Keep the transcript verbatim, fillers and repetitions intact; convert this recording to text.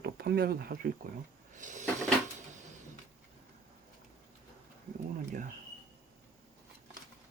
또 판매를 할 수 있고요. 이거는 이제.